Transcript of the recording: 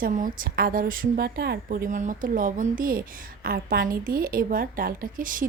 চামচ আদা রসুন বাটা আর পরিমাণ মতো লবণ দিয়ে আর পানি দিয়ে এবার ডালটাকে সিদ্ধ।